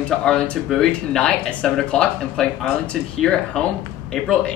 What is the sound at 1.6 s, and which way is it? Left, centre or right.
A man's voice, centre.